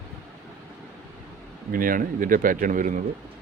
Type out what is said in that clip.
ഇങ്ങനെയാണ് ഇതിന്റെ പാറ്റേൺ വരുന്നത്.